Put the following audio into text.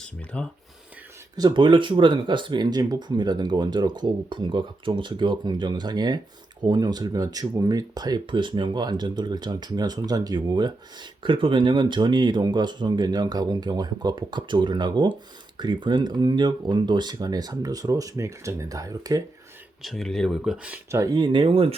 있습니다. 그래서 보일러 튜브라든가 가스비 엔진 부품이라든가 원자로 코어 부품과 각종 석유화 공정상의 고온용 설비나 튜브 및 파이프의 수명과 안전도를 결정하는 중요한 손상기구고요. creep 변형은 전위 이동과 수송 변형, 가공 경화 효과 복합적으로 일어나고 creep는 응력, 온도, 시간의 3요소로 수명이 결정된다. 이렇게 정의를 내리고 있고요. 자, 이 내용은